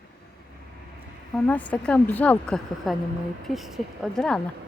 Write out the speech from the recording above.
У нас така бжавка, кохані мої, піщі од рана.